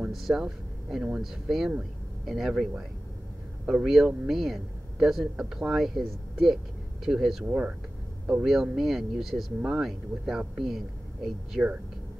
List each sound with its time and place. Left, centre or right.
0.1 s a man's voice: centre
7.4 s speech: centre
8.5 s a man's voice: centre